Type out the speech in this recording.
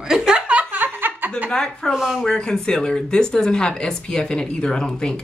The MAC Pro Longwear Concealer. This doesn't have SPF in it either, I don't think.